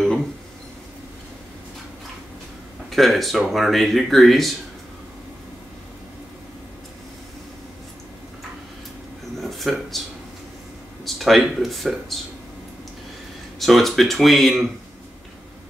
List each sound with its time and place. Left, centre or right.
2.9 s speech: centre
9.4 s a sound: centre
11.1 s speech: centre
13.6 s speech: centre